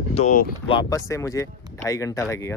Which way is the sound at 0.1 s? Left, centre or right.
Left.